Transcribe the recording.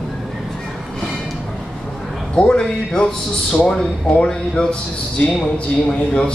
Коля ебется с Олей, Оля ебется с Димой, Дима ебется.